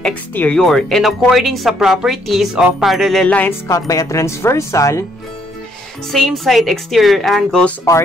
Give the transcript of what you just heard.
Exterior. And according sa properties of parallel lines cut by a transversal, same side exterior angles are